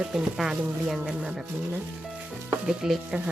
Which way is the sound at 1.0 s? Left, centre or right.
Centre.